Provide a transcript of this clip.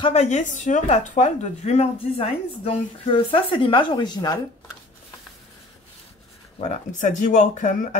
Travailler sur la toile de Dreamer Designs. Donc ça, c'est l'image originale. Voilà, donc ça dit Welcome.